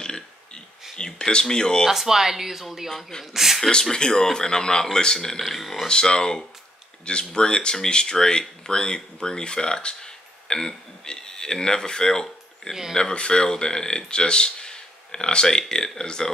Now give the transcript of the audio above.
You piss me off. That's why I lose all the arguments. You piss me off and I'm not listening anymore. So just bring it to me straight. Bring me facts. And it never failed. It never failed. And it just, and I say it as though